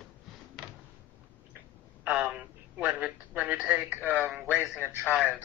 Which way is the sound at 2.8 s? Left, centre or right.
Centre.